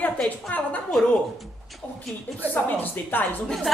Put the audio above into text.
Até, tipo, ah, ela namorou. Ok, eu preciso saber dos detalhes, não tem que